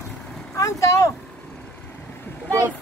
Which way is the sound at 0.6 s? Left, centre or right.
Left.